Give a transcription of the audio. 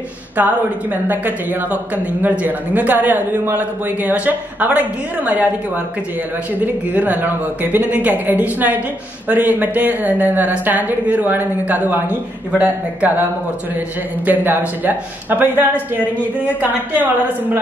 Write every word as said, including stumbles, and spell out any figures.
Car ഓടിക്കുമ്പോൾ എന്തൊക്കെ ചെയ്യണം അതൊക്കെ നിങ്ങൾ ചെയ്യണം. നിങ്ങൾക്കറിയാം ലുലുമാളൊക്കെ പോയി കഴിഞ്ഞാൽ പക്ഷെ അവിടെ ഗിയർ മര്യാദയ്ക്ക് വർക്ക് ചെയ്യാലോ. പക്ഷെ ഇതിൽ ഗിയർ നല്ലോണം വർക്ക് ചെയ്യും. പിന്നെ നിങ്ങൾക്ക് അഡീഷണൽ ആയിട്ട് ഒരു മറ്റേ എന്താ പറയുക സ്റ്റാൻഡേർഡ് ഗിയർ വേണമെങ്കിൽ നിങ്ങൾക്ക് അത് വാങ്ങി ഇവിടെ വെക്കാം. അതാകുമ്പോൾ കുറച്ചുകൂടി, പക്ഷേ എനിക്കതിന്റെ ആവശ്യമില്ല. അപ്പൊ ഇതാണ് സ്റ്റിയറിംഗ്. ഇത് നിങ്ങൾക്ക് കണക്ട് ചെയ്യാൻ വളരെ സിമ്പിൾ.